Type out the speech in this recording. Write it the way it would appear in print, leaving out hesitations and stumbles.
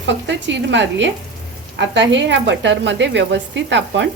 फक्त चीर मारली आहे. आता हे ह्या बटरमध्ये व्यवस्थित आपण.